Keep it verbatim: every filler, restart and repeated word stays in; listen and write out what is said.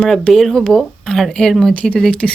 আমরা বের হব আর এর মধ্যেই তো দেখতেছি।